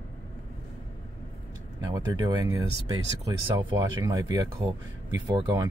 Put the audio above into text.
Now what they're doing is basically self-washing my vehicle before going